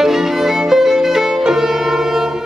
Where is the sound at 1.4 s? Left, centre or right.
Centre.